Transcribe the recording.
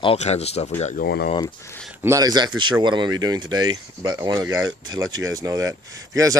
All kinds of stuff we got going on. I'm not exactly sure what I'm going to be doing today, but I wanted to let you guys know that. If you guys